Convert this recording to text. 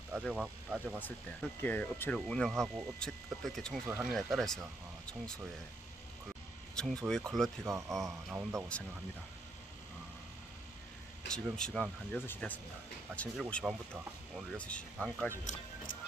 따져봤을 때 어떻게 업체를 운영하고 업체 어떻게 청소를 하느냐에 따라서 청소의 퀄리티가 나온다고 생각합니다. 지금 시간 한 6시 됐습니다. 아침 7시 반부터 오늘 6시 반까지.